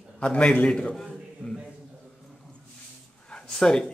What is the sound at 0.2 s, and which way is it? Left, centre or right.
Speech, left.